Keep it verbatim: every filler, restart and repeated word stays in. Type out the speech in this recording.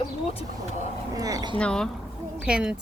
Watercolor. No, pen.